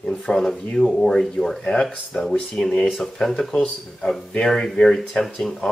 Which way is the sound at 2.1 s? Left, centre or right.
Left.